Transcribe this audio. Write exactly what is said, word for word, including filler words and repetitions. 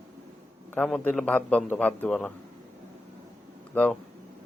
কামড় দিলে ভাত বন্ধ, ভাত দিব না, দাও।